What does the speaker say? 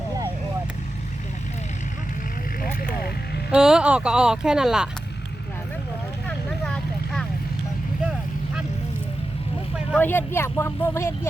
เออ ออกก็ออกแค่นั้นล่ะ บ่เฮ็ดเวียกบ่เฮ็ดเวียก